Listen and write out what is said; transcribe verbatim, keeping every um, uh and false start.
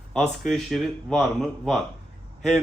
Askı iş yeri var mı? Var. Hem